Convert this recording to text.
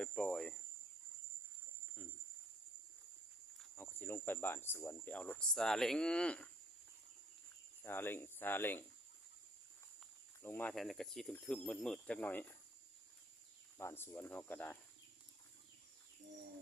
ປ່ອຍໆ. ເຮົາກໍຊິລົงไปบ้านสวน ไปเอารถซาเล้ง ซาเล้ง ซาเล้ง ลงมาแถวนี้ก็สิทึมๆ มืดๆ จักหน่อย บ้านสวนเฮาก็ได้